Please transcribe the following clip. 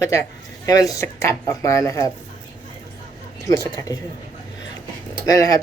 ก็จะให้มันสกัดออกมานะครับ ให้มันสกัดได้ด้วย นั่นแหละครับ